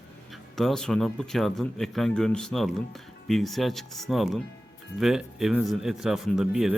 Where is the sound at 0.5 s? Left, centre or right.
Centre.